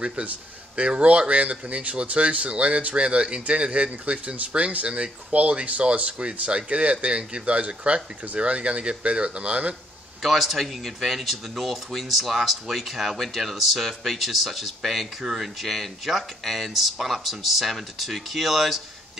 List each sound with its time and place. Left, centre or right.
0.2 s speech: right
10.2 s speech: centre